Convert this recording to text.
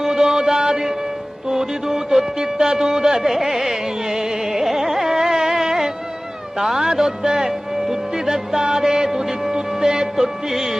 தோதாது தூதிது தொத்தித்த தூததே தாதொத்த துத்திதத்தாதே துதித்துத்தே தொத்தி.